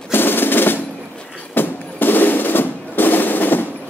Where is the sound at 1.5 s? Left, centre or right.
Left.